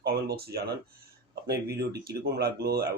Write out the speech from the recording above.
Comment বক্সে জানান আপনার ভিডিওটি কীরকম লাগলো।